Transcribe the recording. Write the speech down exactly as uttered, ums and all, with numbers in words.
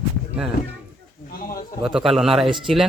হ্যাঁ, গতকাল ওনারা এসেছিলেন।